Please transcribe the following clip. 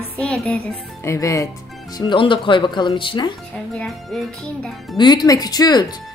Tavsiye ederiz. Evet. Şimdi onu da koy bakalım içine. Şöyle biraz büyüteyim de. Büyütme, küçült.